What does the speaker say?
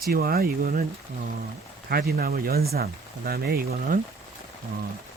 지와 이거는 바디나물 연삼, 그 다음에 이거는